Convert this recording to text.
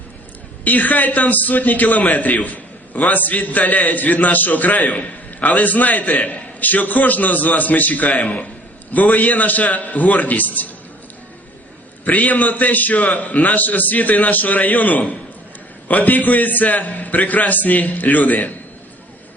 І хай там сотні кілометрів вас віддаляють від нашого краю, але знайте, що кожного з вас ми чекаємо, бо ви є наша гордість. Приємно те, що освітою нашого району опікуються прекрасні люди.